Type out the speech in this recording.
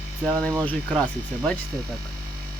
Це вони можуть краситися, бачите так?